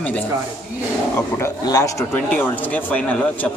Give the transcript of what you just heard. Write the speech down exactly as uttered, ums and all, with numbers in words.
ಇದೆ output. Last twenty ವೋಲ್ಟ್ಸ್ಗೆ final. ಚಪ್ರ.